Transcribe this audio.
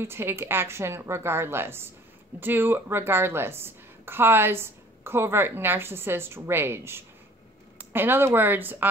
Take action regardless. Do regardless. Cause covert narcissist rage. In other words,